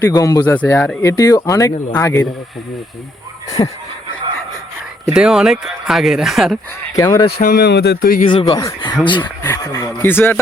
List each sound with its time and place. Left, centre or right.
0.0 s speech: centre
3.6 s speech: centre
5.0 s speech: centre
6.9 s speech: centre
7.3 s speech: left
8.3 s speech: left